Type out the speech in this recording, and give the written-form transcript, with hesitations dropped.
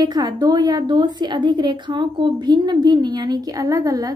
रेखा दो या दो से अधिक रेखाओं को भिन्न भिन्न यानी कि अलग अलग।